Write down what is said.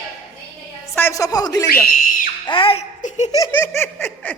સાહેબ, સોફા સુધી લઈ જાઓ. એ.